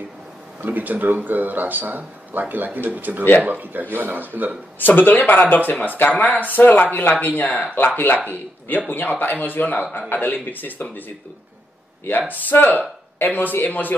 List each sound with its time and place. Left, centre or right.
0.6 s speech: right
4.7 s speech: left
12.2 s speech: left